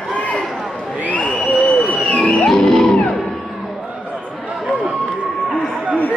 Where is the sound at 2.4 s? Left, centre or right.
Centre.